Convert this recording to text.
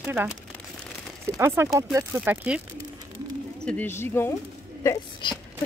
Là. C'est 1,59 le paquet. C'est des gigantesques.